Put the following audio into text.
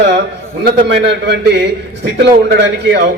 ఉన్నతమైనటువంటి స్థితిలో ఉండడానికి.